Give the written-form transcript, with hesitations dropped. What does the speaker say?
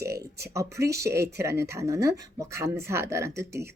Appreciate라는 단어는 뭐 감사하다라는 뜻도 있고.